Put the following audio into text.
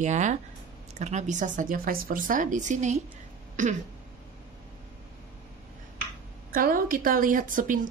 Ya, karena bisa saja vice versa di sini. Kalau kita lihat sepintas